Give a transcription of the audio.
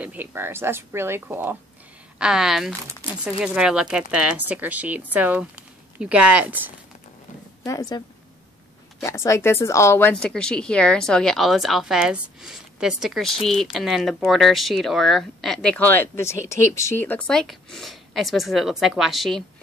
Paper. So that's really cool. And so here's a better look at the sticker sheet. So you get, that is a, yeah, so like this is all one sticker sheet here. So I'll get all those alphas, this sticker sheet, and then the border sheet, or they call it the tape sheet, looks like. I suppose because it looks like washi.